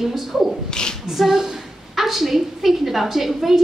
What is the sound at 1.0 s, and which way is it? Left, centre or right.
A woman's voice, centre.